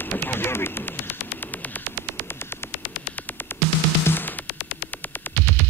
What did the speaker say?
I told you everything.